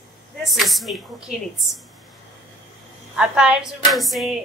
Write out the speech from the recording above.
This is me cooking it. At times people say,